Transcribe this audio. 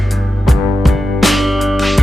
(no speech)